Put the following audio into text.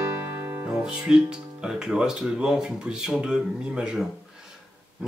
Et ensuite, avec le reste des doigts, on fait une position de Mi majeur.